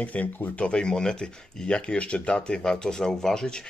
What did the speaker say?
Pięknej kultowej monety. I jakie jeszcze daty warto zauważyć?